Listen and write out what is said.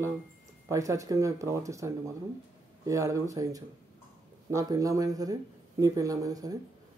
పైశాచికంగా ప్రవర్తిస్తానంటే మాత్రం ఏ ఆడది కూడా సహించదు. నా పెళ్ళామైనా సరే, నీ పెళ్ళామైనా సరే.